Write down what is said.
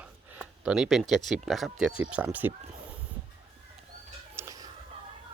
ตัวนี้เป็น 70 นะครับ 70 30